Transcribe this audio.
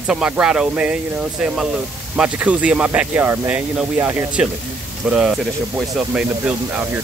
To my grotto, man. You know what I'm saying? My jacuzzi in my backyard, man. You know, we out here chilling. But said it's your boy Selfmade in the building out here.